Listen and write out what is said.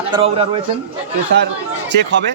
ডাক্তারবাবুরা রয়েছেন, pressure check হবে।